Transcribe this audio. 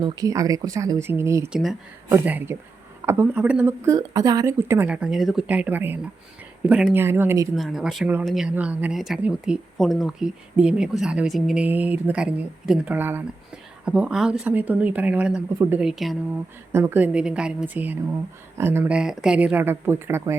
നോക്കി അവരെക്കുറിച്ച് ആലോചിച്ച് ഇങ്ങനെ ഇരിക്കുന്ന ഒരിതായിരിക്കും. അപ്പം അവിടെ നമുക്ക് അത് ആരുടെയും കുറ്റമല്ല കേട്ടോ, ഞാനിത് കുറ്റമായിട്ട് പറയുകയല്ല. ഈ പറയണ ഞാനും അങ്ങനെ ഇരുന്നതാണ് വർഷങ്ങളോളം. ഞാനും അങ്ങനെ ചടഞ്ഞു കുത്തി ഫോണും നോക്കി DMയെക്കുറിച്ച് ആലോചിച്ച് ഇങ്ങനെ ഇരുന്ന് കരഞ്ഞ് ഇരുന്നിട്ടുള്ള ആളാണ്. അപ്പോൾ ആ ഒരു സമയത്തൊന്നും ഈ പറയുന്ന പോലെ നമുക്ക് ഫുഡ് കഴിക്കാനോ നമുക്ക് എന്തെങ്കിലും കാര്യങ്ങൾ ചെയ്യാനോ നമ്മുടെ കരിയർ അവിടെ പോയി കിടക്കുമായിരിക്കും.